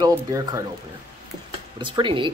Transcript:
Beer cart opener. But it's pretty neat.